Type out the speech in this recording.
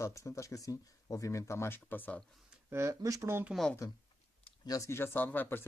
Portanto, acho que assim, obviamente, está mais que passado. Mas pronto, malta. Já a seguir, já sabe, vai aparecer.